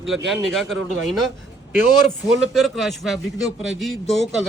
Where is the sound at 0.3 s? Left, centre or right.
Centre.